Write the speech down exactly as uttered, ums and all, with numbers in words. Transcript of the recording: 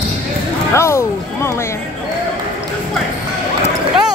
Oh, come on, man.